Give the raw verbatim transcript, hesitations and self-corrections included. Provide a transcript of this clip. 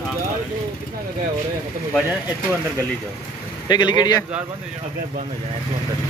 भाईजान इत्थों अंदर गली जाओ। ये गली केड़ी है? अग्गें बंद हो जाना इत्थों अंदर।